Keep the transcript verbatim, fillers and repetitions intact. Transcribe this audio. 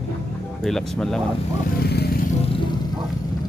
Relax man lang, ano?